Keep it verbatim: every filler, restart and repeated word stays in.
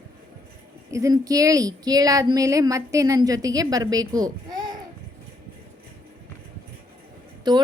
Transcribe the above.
ಇದನ್ನು ಕೇಳಿ, ಕೇಳಾದ್ಮೇಲೆ ಮತ್ತೆ ನನ್ನ ಜೊತೆಗೆ ಬರಬೇಕು.